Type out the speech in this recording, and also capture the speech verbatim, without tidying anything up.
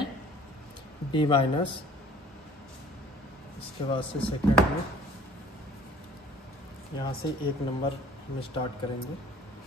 B minus, इसके बाद से सेकंड में यहाँ से एक नंबर हम स्टार्ट करेंगे।